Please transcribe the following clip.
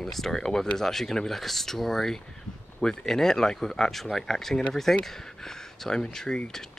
The story, or whether there's actually going to be like a story within it, like with actual like acting and everything. So I'm intrigued.